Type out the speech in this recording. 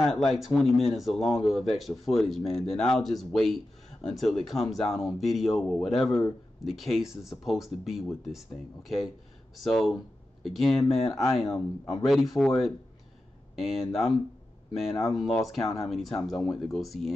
Like 20 minutes or longer of extra footage, man, then I'll just wait until it comes out on video or whatever the case is supposed to be with this thing, okay? So again, man, I'm ready for it, and I've lost count how many times I went to go see.